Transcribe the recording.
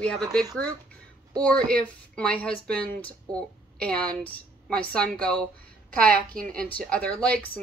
We have a big group, or if my husband and my son go kayaking into other lakes.